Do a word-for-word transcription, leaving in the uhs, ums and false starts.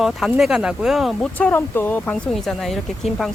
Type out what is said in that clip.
단내가 나고요. 모처럼 또 방송이잖아요. 이렇게 긴 방송.